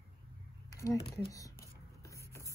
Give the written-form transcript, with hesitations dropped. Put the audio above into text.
I like this.